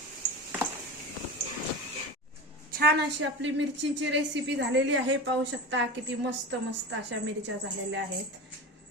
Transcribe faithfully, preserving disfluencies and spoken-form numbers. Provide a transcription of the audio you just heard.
छान अशी आपली मिरचीची रेसिपी झालेली आहे. पाहू शकता किती मस्त मस्त अशा मिरच्या झालेल्या आहेत.